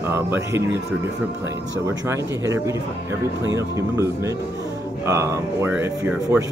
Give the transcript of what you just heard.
but hitting it through different planes. So we're trying to hit every plane of human movement, or if you're a force